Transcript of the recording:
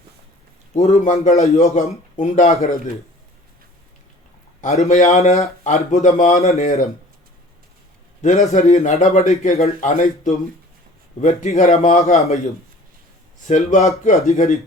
குருமங்கள யோகம் உண்டாகிறது. அருமையான அற்புதமான நேரம். தினசரி நடவடிக்கைகள் அனைத்தும் வெற்றிகரமாக அமையும். செல்வாக்கு அதிகரிக்கும்.